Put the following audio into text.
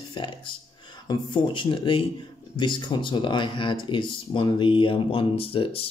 Effects. Unfortunately, this console that I had is one of the ones that's